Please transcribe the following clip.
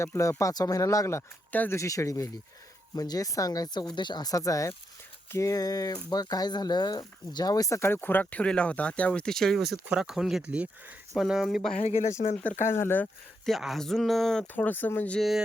आपलं पाचवा महिना लागला त्याच दिवशी शेळी मेली. म्हणजे सांगायचा उद्देश असाच आहे की बघ काय झालं, ज्यावेळेस सकाळी खुराक ठेवलेला होता त्यावेळेस ती शेळी व्यवस्थित खुराक खाऊन घेतली. पण मी बाहेर गेल्याच्या नंतर काय झालं, ते अजून थोडंसं म्हणजे.